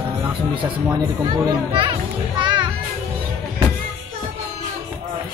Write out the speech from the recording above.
Langsung bisa semuanya dikumpulin.